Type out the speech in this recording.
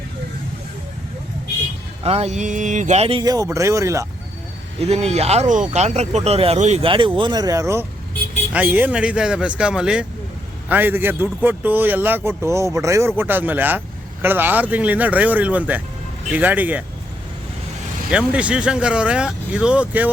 ಈ ಗಾಡಿಗೆ ಒಬ್ಬ ಡ್ರೈವರ್ ಇಲ್ಲ. ಇದನ್ನು ಯಾರು ಕಾಂಟ್ರಾಕ್ಟ್ ಕೊಟ್ಟವ್ರು ಯಾರು? ಈ ಗಾಡಿ ಓನರ್ ಯಾರು? ಏನು ನಡೀತಾ ಇದೆ ಬೆಸ್ಕಾಮಲ್ಲಿ? ಇದಕ್ಕೆ ದುಡ್ಡು ಕೊಟ್ಟು ಎಲ್ಲ ಕೊಟ್ಟು ಒಬ್ಬ ಡ್ರೈವರ್ ಕೊಟ್ಟಾದ್ಮೇಲೆ ಕಳೆದ 6 ತಿಂಗಳಿಂದ ಡ್ರೈವರ್ ಇಲ್ವಂತೆ ಈ ಗಾಡಿಗೆ. MD Shivashankar ಅವರೇ, ಇದು ಕೇವಲ.